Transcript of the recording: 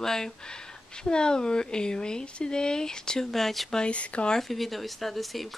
My flower earrings today to match my scarf, even though it's not the same.